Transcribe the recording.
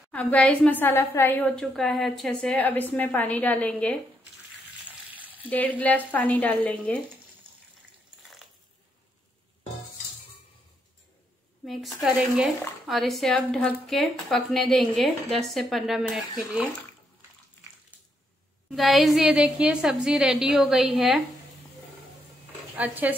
अब गाइस मसाला फ्राई हो चुका है अच्छे से। अब इसमें पानी डालेंगे, 1.5 गिलास पानी डाल लेंगे। मिक्स करेंगे और इसे अब ढक के पकने देंगे 10 से 15 मिनट के लिए। गाइस ये देखिए सब्ज़ी रेडी हो गई है, अच्छे।